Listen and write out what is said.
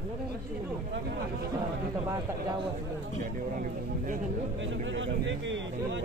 Kita Batak Jawa. Jadi orang dibunuhnya, orang dibegalnya, orang.